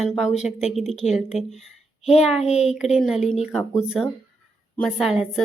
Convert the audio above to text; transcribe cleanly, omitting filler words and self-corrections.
पाहू शकते किती खेळते. हे आहे इकडे नलिनी काकूचं मसाल्याचं.